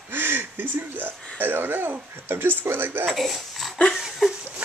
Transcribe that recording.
He seems, I don't know. I'm just going like that.